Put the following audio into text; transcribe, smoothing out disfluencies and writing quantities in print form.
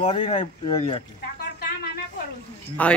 ନାଇଁ ଏରିଆକେ। ତାକର କାମ ଆମେ କରୁଛୁ।